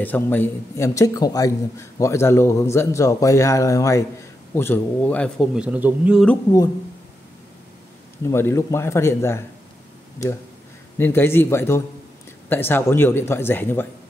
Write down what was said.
Xong mày em check hộ anh, gọi Zalo hướng dẫn rồi quay hai loay hoay. Ôi rồi ôi, iPhone mình sao nó giống như đúc luôn. Nhưng mà đến lúc mãi phát hiện ra chưa? Nên cái gì vậy thôi. Tại sao có nhiều điện thoại rẻ như vậy?